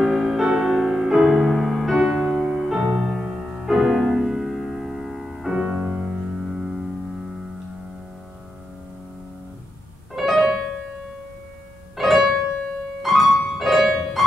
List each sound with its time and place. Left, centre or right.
0.0 s music: centre
5.5 s music: centre
6.4 s music: centre
10.1 s piano: centre
12.0 s music: centre